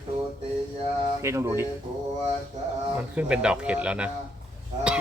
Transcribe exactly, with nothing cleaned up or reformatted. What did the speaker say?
พี่ลองดูดิ มันขึ้นเป็นดอกเห็ดแล้วนะ